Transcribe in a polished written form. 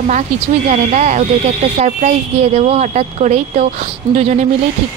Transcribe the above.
মা কিছুই জানে না, ওদেরকে একটা সারপ্রাইজ দিয়ে দেবো হঠাৎ করেই। তো দুজনে মিলেই ঠিক।